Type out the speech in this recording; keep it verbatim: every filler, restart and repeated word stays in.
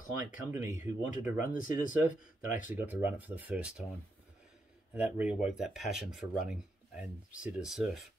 Client come to me who wanted to run the Cita Surf that I actually got to run it for the first time. And that reawoke that passion for running and Cita Surf.